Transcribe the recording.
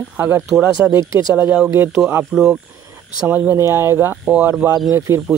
अगर थोड़ा सा देख के चला जाओगे तो आप लोग समझ में नहीं आएगा और बाद में फिर।